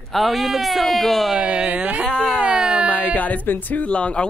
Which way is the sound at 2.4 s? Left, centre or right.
Right.